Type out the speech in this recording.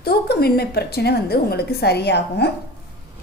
தூக்கமின்மை பிரச்சனை வந்து உங்களுக்கு சரியாகும்.